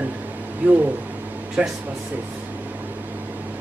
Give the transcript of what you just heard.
Your trespasses.